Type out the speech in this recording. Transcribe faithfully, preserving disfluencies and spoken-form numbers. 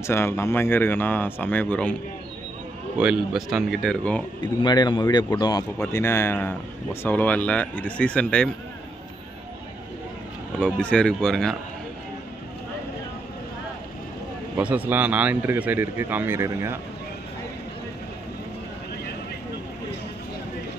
Channel நம்ம எங்கே இருக்குன்னா சமயபுரம் கோயில் பஸ் ஸ்டாண்ட் கிட்டே இருக்கும். இதுக்கு முன்னாடியே நம்ம வீடியோ போட்டோம். அப்போ பார்த்தீங்கன்னா பஸ் அவ்வளோவா இல்லை. இது சீசன் டைம், அவ்வளோ பிஸியாக இருக்குது பாருங்கள். பஸ்ஸஸ்லாம் நான் நின்றுருக்க சைடு இருக்குது, காமிக்கிற இருங்க.